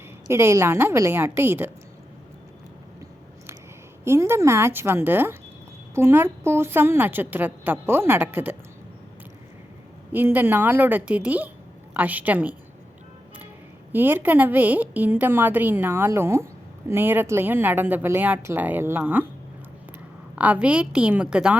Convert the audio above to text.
இடையிலான விளையாட்டு இது. இந்த மேட்ச் வந்து புனர்பூசம் நட்சத்திரத்தப்போ நடக்குது. இந்த நாளோட திதி அஷ்டமி. ஏற்கனவே இந்த மாதிரி நாளும் நேரத்துலையும் நடந்த விளையாட்டில் எல்லாம் அவே டீமுக்கு தான்.